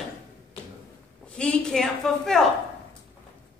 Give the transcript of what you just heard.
He can't fulfill.